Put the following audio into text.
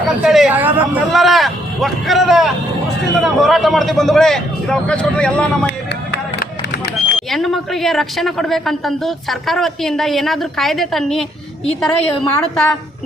ಅಂತೇಳಿ ನಮ್ಮೆಲ್ಲರ ಒಕ್ಕರದ ದೃಷ್ಟಿಯಿಂದ ನಾವು ಹೋರಾಟ ಮಾಡ್ತೀವಿ ಬಂಧುಗಳೇ. ಇದು ಅವಕಾಶ ಕೊಟ್ಟರೆ ಎಲ್ಲ ನಮ್ಮ ABVP ಕಾರ್ಯಕರ್ತರಿಗೆ. ಹೆಣ್ಣು ಮಕ್ಕಳಿಗೆ ರಕ್ಷಣೆ ಕೊಡ್ಬೇಕಂತಂದು ಸರ್ಕಾರ ವತಿಯಿಂದ ಏನಾದರೂ ಕಾಯ್ದೆ ತನ್ನಿ. ಈ ಥರ ಮಾಡುತ್ತಾ.